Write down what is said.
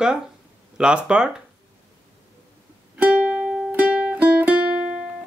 का last part.